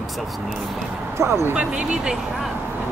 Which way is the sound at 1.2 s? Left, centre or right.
Right.